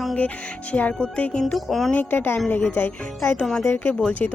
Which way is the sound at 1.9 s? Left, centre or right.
Left.